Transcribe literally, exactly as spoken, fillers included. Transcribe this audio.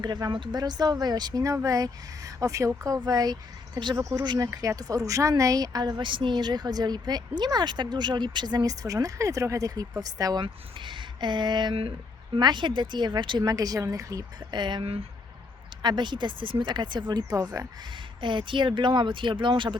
Nagrywałam o tuberozowej, o śminowej, o fiołkowej, także wokół różnych kwiatów, o różanej, ale właśnie jeżeli chodzi o lipy, nie ma aż tak dużo lip przeze mnie stworzonych, ale trochę tych lip powstało. Um, Magie de Tilleul, czyli magia zielonych lip. Um, Abejitas to jest miód akacjowo-lipowy. Tilleul Blanc albo Tilleul Blanche albo